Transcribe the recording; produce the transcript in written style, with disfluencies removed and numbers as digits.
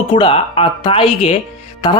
ಕೂಡ ಆ ತಾಯಿಗೆ.